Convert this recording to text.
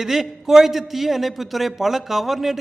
Kuwait தீயணைப்புத்துறை பல governorate.